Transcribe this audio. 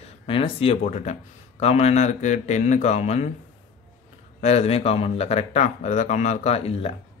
Minus சியை போட்டுட்டேன். Common என்ன இருக்குது? 10 காமன், வேறு எதுவுமே காமன் இல்லை. கரெக்டாக? வேறு ஏதாவது காமனாக இருக்கா? இல்லை.